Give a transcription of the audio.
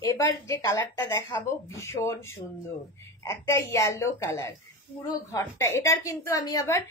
এবার যে কালারটা দেখাবো ভীষণ সুন্দর, একটা ইয়েলো কালার, পুরো ঘরটা। এটার কিন্তু আমি আবার